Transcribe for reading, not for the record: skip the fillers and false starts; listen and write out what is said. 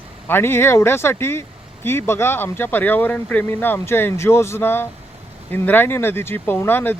आणि हे एवढ्यासाठी की बघा, आमच्या पर्यावरणप्रेमींना, आमच्या NGOजना इंद्रायणी नदीची, पवना नदी.